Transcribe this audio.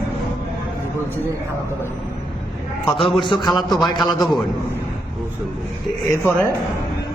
বলছি যে খালাতো ভাই। প্রথমে বলছো খালাতো ভাই, খালাতো বোন, এরপরে?